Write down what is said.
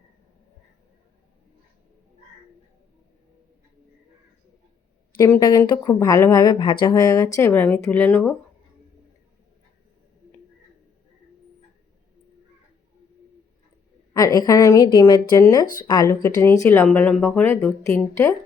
ডিমটা কিন্তু খুব ভালোভাবে ভাজা হয়ে গেছে, এবার আমি তুলে নেব। আর এখানে আমি ডিমের জন্য আলু কেটে নিয়েছি লম্বা লম্বা করে 2-3টে।